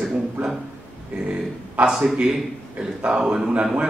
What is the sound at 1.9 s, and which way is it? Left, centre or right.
Speech, centre.